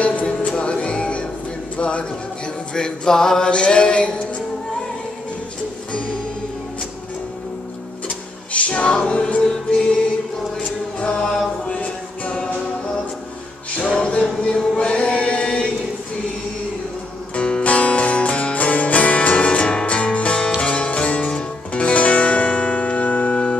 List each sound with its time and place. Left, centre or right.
0.0 s music: left
2.7 s a sound: centre
8.5 s music: left
11.6 s music: left
13.9 s music: left
17.4 s music: left